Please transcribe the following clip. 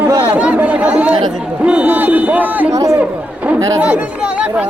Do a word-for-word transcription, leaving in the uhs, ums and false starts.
এরা জিতবো, এরা জিতবো।